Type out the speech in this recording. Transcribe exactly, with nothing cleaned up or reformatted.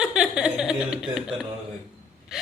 ಹೆಂಗಿರುತ್ತೆ ಅಂತ ನೋಡ್ಬೇಕು.